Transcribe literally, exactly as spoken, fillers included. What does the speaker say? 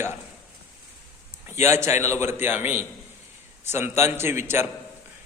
या चॅनलवरती आम्ही संतांचे विचार.